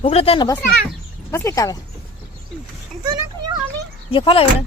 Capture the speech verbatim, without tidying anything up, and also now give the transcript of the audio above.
उघडत आहे ना, बस ना. बसली का? हे खोला एवढं.